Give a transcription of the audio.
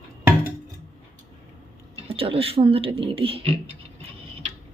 চলো সন্ধ্যাটা দিয়ে দিই।